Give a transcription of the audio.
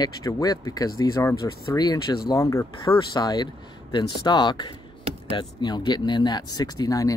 Extra width because these arms are 3 inches longer per side than stock. That's, you know, getting in that 69